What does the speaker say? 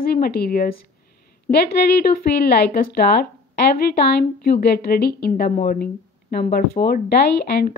Materials. Get ready to feel like a star every time you get ready in the morning. Number 4. Dye and